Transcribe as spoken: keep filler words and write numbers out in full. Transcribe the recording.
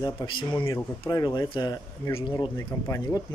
Да, по всему миру, как правило, это международные компании. Вот.